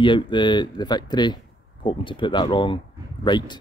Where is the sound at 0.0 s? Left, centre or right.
Centre.